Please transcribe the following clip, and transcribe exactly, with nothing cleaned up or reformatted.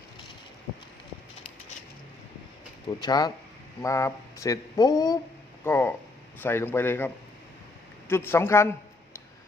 ตัวชาร์จมาเสร็จปุ๊บก็ใส่ลงไปเลยครับ จุดสำคัญ